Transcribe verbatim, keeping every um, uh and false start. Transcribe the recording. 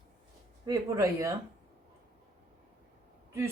Ve burayı düz.